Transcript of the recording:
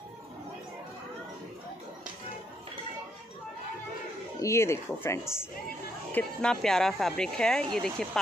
ये देखो फ्रेंड्स, कितना प्यारा फैब्रिक है। ये देखिए।